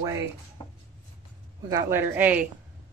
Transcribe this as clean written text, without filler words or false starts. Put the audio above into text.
Way. We got letter A.